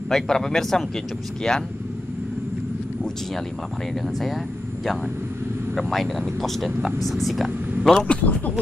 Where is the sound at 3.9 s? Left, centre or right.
Centre.